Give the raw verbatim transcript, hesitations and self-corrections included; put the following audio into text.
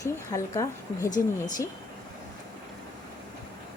হালকা ভেজে নিয়েছি।